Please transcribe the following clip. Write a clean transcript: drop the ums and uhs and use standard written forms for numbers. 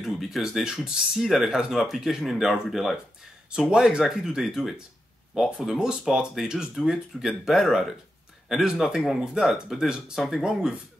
Do, because they should see that it has no application in their everyday life. So why exactly do they do it? Well, for the most part, they just do it to get better at it. And there's nothing wrong with that, but there's something wrong with